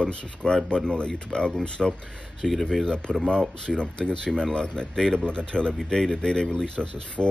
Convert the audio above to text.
Subscribe button, all that YouTube algorithm stuff, so you get the videos I put them out. See what I'm thinking, see I'm analyzing that data. But like I tell every day, the day they release us is 4.